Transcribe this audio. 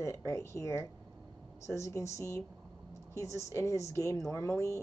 It right here. So as you can see, he's just in his game normally.